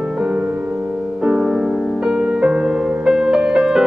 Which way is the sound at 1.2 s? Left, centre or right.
Centre.